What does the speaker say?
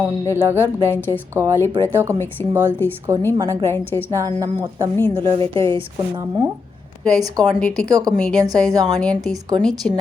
ఉండేలాగా గ్రైండ్ చేసుకోవాలి. ఇప్పుడైతే ఒక మిక్సింగ్ బౌల్ తీసుకొని మనం గ్రైండ్ చేసిన అన్నం మొత్తంని ఇందులో అయితే వేసుకుందాము. రైస్ క్వాంటిటీకి ఒక medium size onion తీసుకొని చిన్న.